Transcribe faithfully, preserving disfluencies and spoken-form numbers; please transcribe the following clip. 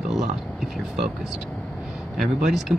A lot if you're focused. Everybody's.